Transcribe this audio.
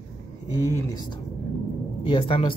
Y listo. Y ya están los